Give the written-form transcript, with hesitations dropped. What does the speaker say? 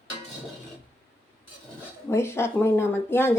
વૈશાખ મહિનામાં ત્યાં જ.